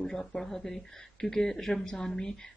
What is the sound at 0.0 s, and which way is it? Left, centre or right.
Speech, centre.